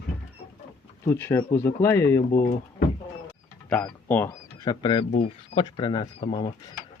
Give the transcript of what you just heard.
Тут ще позаклеюю, бо. Так, о, ще був скотч, принесла мама.